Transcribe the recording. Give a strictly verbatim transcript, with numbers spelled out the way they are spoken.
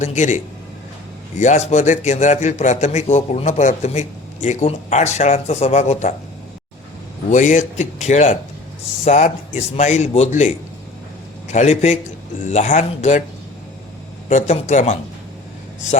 केले. या स्पर्धेत केंद्रातील प्राथमिक व पूर्ण प्राथमिक एकूण आठ शाळांचा सहभाग होता. वैयक्तिक खेळात साद इस्माईल बोदले, थाळीफेक लहान गट प्रथम क्रमांक. सा.